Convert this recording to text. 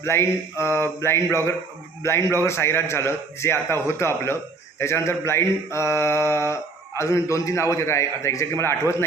Blind blogger Sairaj झालं, जे आता होतं आपलं. त्याच्यानंतर ब्लाइंड अजून दोन तीन नावं देत आहे, आता एक्झॅक्टली मला आठवत नाही.